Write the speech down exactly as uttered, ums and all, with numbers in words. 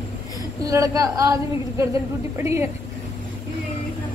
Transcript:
लड़का आदमी की गर्दन टूटी पड़ी है।